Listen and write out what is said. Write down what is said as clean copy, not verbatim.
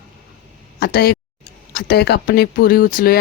आता एक आपण एक पुरी उचलूया.